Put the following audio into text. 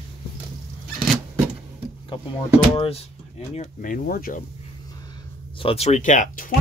A couple more drawers and your main wardrobe. So let's recap.